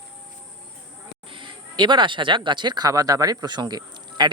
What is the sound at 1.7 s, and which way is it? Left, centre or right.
Speech, right.